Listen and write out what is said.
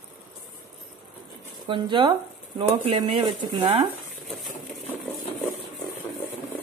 கொஞ்சம் லோ ஃப்ளேம்லேயே வச்சுக்கோங்க.